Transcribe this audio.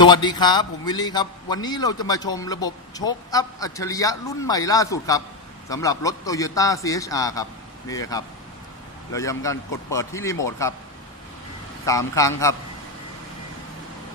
สวัสดีครับ ผมวิลลี่ครับ วันนี้เราจะมาชมระบบโช้คอัพอัจฉริยะรุ่นใหม่ล่าสุดครับสำหรับรถ Toyota CHR ครับ นี่ครับ เราจะทำการกดเปิดที่รีโมทครับ 3 ครั้งครับ